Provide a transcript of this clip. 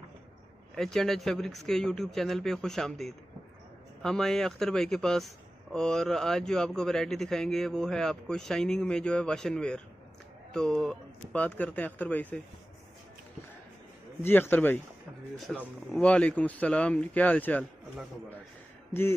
H&H fabrics के YouTube channel पे खुश आमदीद। हम आए हैं अख्तर भाई के पास और आज जो आपको वैरायटी दिखाएंगे वो है आपको शाइनिंग में जो है wash and where. तो बात करते हैं अख्तर भाई से। जी अख्तर भाई। वालेकुम अस्सलाम, क्या हाल चाल? अल्लाह का बड़ा। जी।